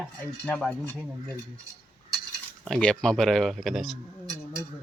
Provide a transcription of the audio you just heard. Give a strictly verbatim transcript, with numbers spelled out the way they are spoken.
આ ઈંટના બાજુ થઈને અંદર ગયું. આ ગેપમાં ભરાયો હશે કદાચ.